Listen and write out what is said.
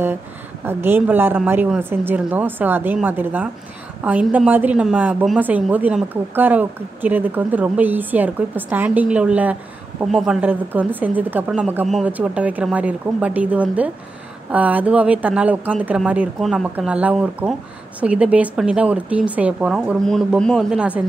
Game விளாட்ற மாதிரி ஒன்று செஞ்சுருந்தோம். ஸோ அதே மாதிரி தான் இந்த மாதிரி நம்ம பொம்மை செய்யும்போது நமக்கு உட்கார வைக்கிறதுக்கு வந்து ரொம்ப ஈஸியாக இருக்கும். இப்போ ஸ்டாண்டிங்கில் உள்ள பொம்மை பண்ணுறதுக்கு வந்து செஞ்சதுக்கப்புறம் நம்ம கம்மை வச்சு ஒட்ட வைக்கிற மாதிரி இருக்கும். பட் இது வந்து அதுவாகவே தன்னால் உட்காந்துக்கிற மாதிரி இருக்கும், நமக்கு நல்லாவும் இருக்கும். ஸோ இதை பேஸ் பண்ணி தான் ஒரு தீம் செய்ய போகிறோம். ஒரு 3 பொம்மை வந்து நான் செஞ்சு.